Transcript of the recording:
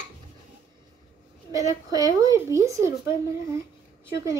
मेरा खोए हुए 20 रुपए मिला है, शुक्रिया।